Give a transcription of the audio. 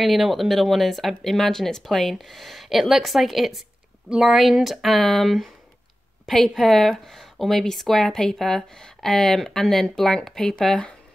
Really know what the middle one is. I imagine it's plain. It looks like it's lined paper or maybe square paper, and then blank paper.